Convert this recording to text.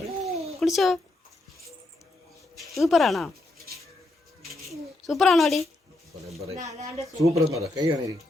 കുടിച്ചോ. സൂപ്പറാണോ? സൂപ്പറാണോ അടി? സൂപ്പർ എന്ന് പറ. കൈ കാണിരി.